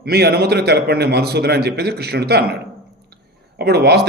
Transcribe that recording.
మీ అనుమతిని తెలపండి మధుసూదన అని చెప్పేసి కృష్ణుడితో అన్నాడు. అప్పుడు.